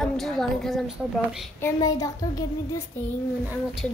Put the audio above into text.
I'm just vlogging because I'm so bored. And my doctor gave me this thing when I went to.